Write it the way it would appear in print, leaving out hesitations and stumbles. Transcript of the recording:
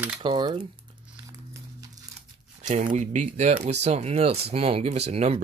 Card. Can we beat that with something else? Come on, give us a number.